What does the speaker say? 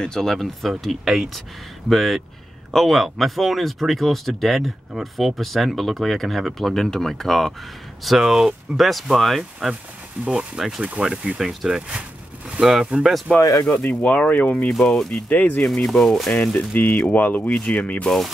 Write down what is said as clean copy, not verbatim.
It's 11:38, but oh well, my phone is pretty close to dead. I'm at 4%, but luckily I can have it plugged into my car. So, Best Buy, I've bought actually quite a few things today. From Best Buy, I got the Wario Amiibo, the Daisy Amiibo, and the Waluigi Amiibo.